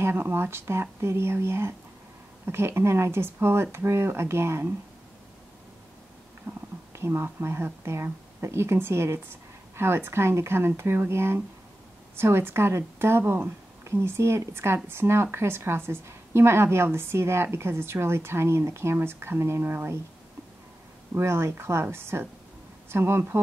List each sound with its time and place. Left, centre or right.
0.0 s a woman's voice: right
6.5 s whispering: right
6.9 s a woman's voice: right
21.1 s a woman's voice: right